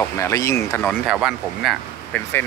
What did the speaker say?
ตกเนี่ยแล้วยิ่งถนนแถวบ้านผมเนี่ยเป็นเส้น